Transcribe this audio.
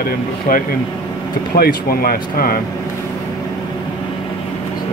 Into place one last time.